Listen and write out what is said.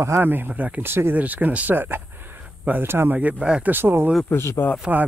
Behind me, but I can see that it's going to set by the time I get back. This little loop is about 5